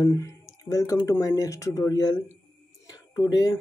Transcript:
Welcome to my next tutorial. Today